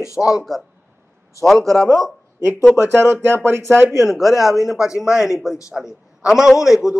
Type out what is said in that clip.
Solve કર, solve કરાવ્યો. એક તો બચારો ત્યાં પરીક્ષા આપી અને ઘરે આવીને પાછી માં એની પરીક્ષા લે. આમાં શું લખ્યું હતું?